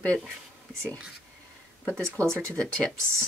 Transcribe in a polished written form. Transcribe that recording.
Bit, let me see, put this closer to the tips.